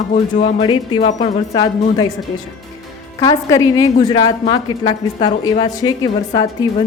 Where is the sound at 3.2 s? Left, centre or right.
Centre.